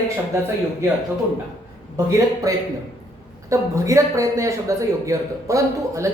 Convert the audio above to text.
शब्दाचा योग्य अर्थ कोणता? भगीरथ प्रयत्न. तर भगीरथ प्रयत्न या शब्दाचा योग्य अर्थ, परंतु.